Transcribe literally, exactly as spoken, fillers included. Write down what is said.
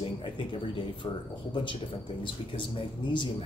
I think, every day for a whole bunch of different things because magnesium